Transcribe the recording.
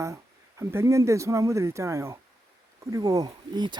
한 100년 된 소나무들 있잖아요. 그리고 이